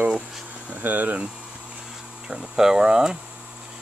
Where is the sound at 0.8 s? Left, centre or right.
Right.